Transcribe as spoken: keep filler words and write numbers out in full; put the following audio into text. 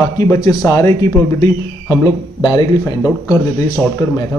बाकी बच्चे सारे की प्रोबेबिलिटी हम लोग directly find out कर देते हैं, शॉर्टकट मेथड।